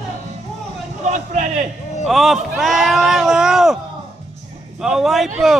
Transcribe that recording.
Come on, Freddie! Oh, hello! Oh, Waipu!